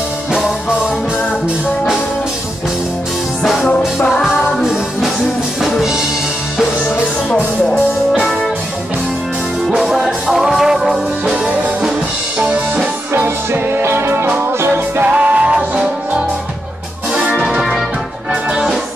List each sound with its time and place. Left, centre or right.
0.3 s music: centre
4.6 s music: centre
8.1 s music: centre
9.7 s music: centre
11.2 s music: right
13.1 s music: right
15.0 s music: right
17.6 s music: centre